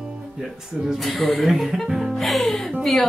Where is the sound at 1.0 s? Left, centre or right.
Centre.